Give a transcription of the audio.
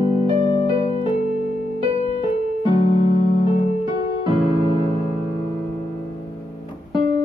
(no speech)